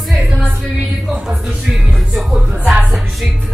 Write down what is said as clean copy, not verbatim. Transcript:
Света нас видит компас души, видит все, хоть глаза забежит.